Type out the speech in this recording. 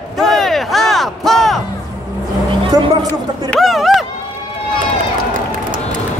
둘, 하나, 큰 박수 부탁드립니다.